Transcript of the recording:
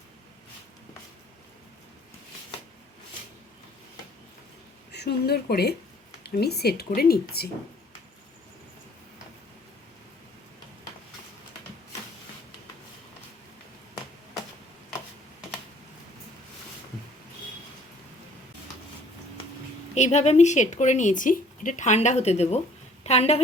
সুন্দর করে আমি সেট করে নিচ্ছি। এইভাবে আমি সেট করে নিয়েছি। এটা ঠান্ডা হতে দেবো। ঠান্ডা।